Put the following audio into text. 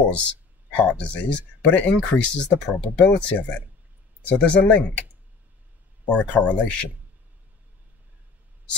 Heart disease, but it increases the probability of it. So there's a link or a correlation.